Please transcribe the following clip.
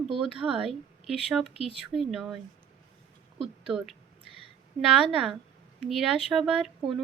বোধ হয় এসব কিছুই নয়। উত্তর: না না, নিরাশ হবার কোনো।